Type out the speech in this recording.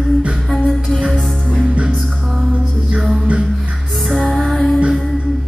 And the distance causes only silence.